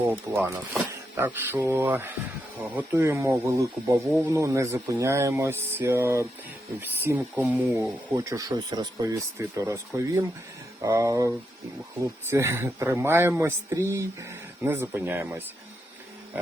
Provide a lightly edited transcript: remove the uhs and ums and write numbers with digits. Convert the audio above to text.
Плану. Так що готуємо велику бавовну, не зупиняємось. Всім, кому хочу щось розповісти, то розповім. Хлопці, тримаємо стрій, не зупиняємось.